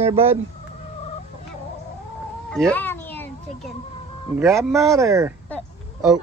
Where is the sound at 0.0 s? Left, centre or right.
Centre.